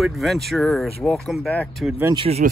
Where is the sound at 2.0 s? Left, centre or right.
Centre.